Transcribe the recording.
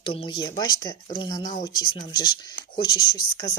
Тому є. Бачите, руна Наутіс нам же ж хоче щось сказати.